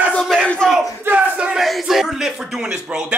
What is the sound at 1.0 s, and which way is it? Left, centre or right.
Battle cry, centre.